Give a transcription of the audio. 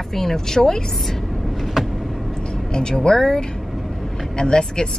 Caffeine of choice and your word, and let's get